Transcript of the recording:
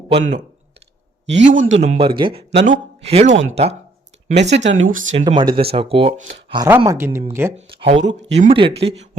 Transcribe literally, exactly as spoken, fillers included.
One ಈ ಒಂದು ನಂಬರ್ಗೆ ನಾನು ಹೇಳುವಂಥ ಮೆಸೇಜನ್ನು ನೀವು ಸೆಂಡ್ ಮಾಡಿದರೆ ಸಾಕು, ಆರಾಮಾಗಿ ನಿಮಗೆ ಅವರು ಇಮಿಡಿಯೇಟ್ಲಿ.